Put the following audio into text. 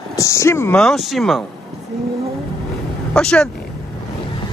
Simão, Simão. Oxê.